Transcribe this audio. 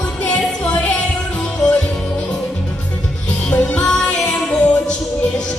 Своєю рукою. Ми маємо, чуєш.